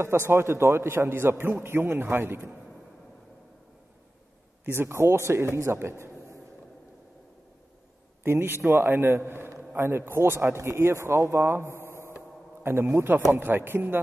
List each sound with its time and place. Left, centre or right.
0.0 s a man's voice: right
4.6 s speech: right
8.2 s a man's voice: right
12.6 s a man's voice: right